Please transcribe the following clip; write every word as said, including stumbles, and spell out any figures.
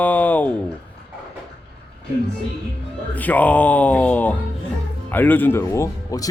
Wow. 이야, 알려준 대로. 어, 지금.